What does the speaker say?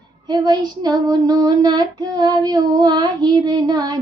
હે વૈષ્ણવનો નાથ આવ્યો આહિરના.